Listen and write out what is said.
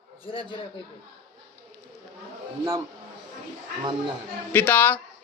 জোরে জোরে কইবে। নাম মান্না। পিতা?